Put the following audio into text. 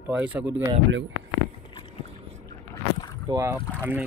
तो ऐसा गुद गया अपने को। तो आप हमने।